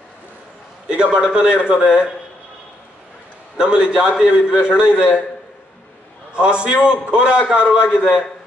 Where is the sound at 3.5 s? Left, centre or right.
Centre.